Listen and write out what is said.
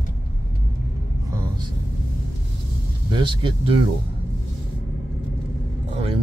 Oh, let's see. Biscuit Doodle. I don't even